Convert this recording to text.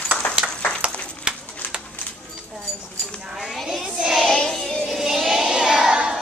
United States.